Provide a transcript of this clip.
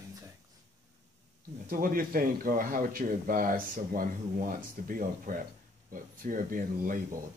Sex. So what do you think, or how would you advise someone who wants to be on PrEP but fear of being labeled?